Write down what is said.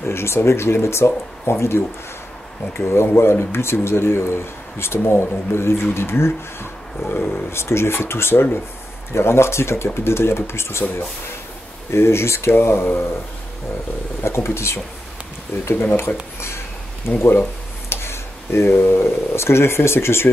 Et je savais que je voulais mettre ça en vidéo. Donc voilà, le but c'est que vous allez justement, donc vous l'avez vu au début, ce que j'ai fait tout seul. Il y aura un article, hein, qui a pu détailler un peu plus tout ça d'ailleurs. Et jusqu'à la compétition. Et peut-être même après. Donc voilà. Et ce que j'ai fait, c'est que je suis